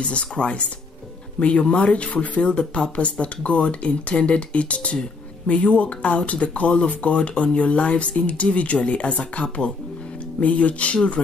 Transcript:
Jesus Christ. May your marriage fulfill the purpose that God intended it to. May you walk out the call of God on your lives individually as a couple. May your children